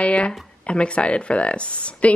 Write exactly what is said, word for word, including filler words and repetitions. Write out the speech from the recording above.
am excited for this. Thank